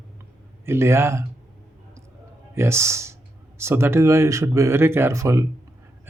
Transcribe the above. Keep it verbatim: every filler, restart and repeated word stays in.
இல்லையா? Yes. So that is why you should be very careful.